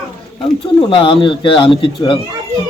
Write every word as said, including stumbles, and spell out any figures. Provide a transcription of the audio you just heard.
আমি চলো না, আমি আমি কিচ্ছু।